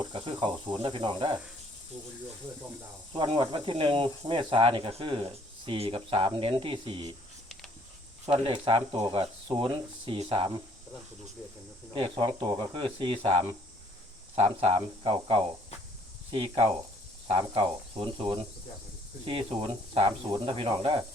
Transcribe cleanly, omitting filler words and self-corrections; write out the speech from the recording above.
ก็คือเข่าศูนย์นะพี่น้องได้อ ผู้คนอยู่อำเภอส่องดาว ส่วนงวดวันที่1เมษายนนี่ก็คือ4กับ3เน้นที่4ส่วนเลข3ตัวก็043 กำลังสรุปเรียกกันอยู่พี่น้อง เลข2ตัวก็คือ43 33 99 49 39 00 40 30นะพี่น้องได้อ